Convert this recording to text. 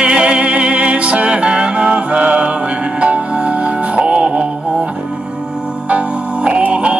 Peace in the valley for me. Hold.